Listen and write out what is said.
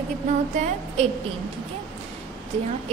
कितना होता है? 18, ठीक है। तो यहाँ।